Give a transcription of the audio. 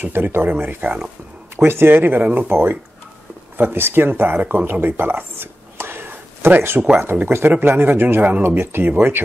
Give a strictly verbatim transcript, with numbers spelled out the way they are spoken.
Sul territorio americano. Questi aerei verranno poi fatti schiantare contro dei palazzi. Tre su quattro di questi aeroplani raggiungeranno l'obiettivo, e cioè